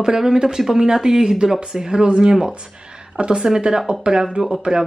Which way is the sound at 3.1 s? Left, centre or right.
Right.